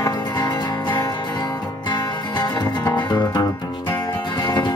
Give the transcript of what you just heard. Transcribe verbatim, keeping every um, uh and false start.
(no speech)